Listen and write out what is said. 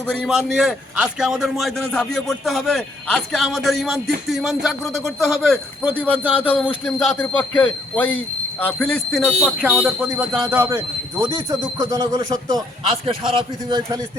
ইমান নিয়ে আজকে আমাদের ময়দানে ঝাঁপিয়ে পড়তে হবে। আজকে আমাদের ইমান দীপ্তি, ইমান জাগ্রত করতে হবে, প্রতিবাদ জানাতে হবে মুসলিম জাতির পক্ষে, ওই ফিলিস্তিনের পক্ষে আমাদের প্রতিবাদ জানাতে হবে। যদি দুঃখজনক হলো সত্য, আজকে সারা পৃথিবী ওই ফিলিস্তিন।